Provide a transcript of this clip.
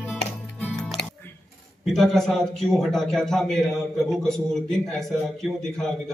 पिता का साथ क्यों हटा, क्या था मेरा प्रभु कसूर, दिन ऐसा क्यों दिखा।